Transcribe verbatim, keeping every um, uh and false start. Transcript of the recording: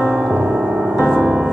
(no speech)